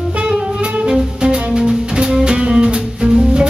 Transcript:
(no speech)